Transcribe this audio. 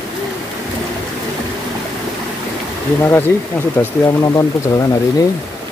Terima kasih yang sudah setia menonton perjalanan hari ini.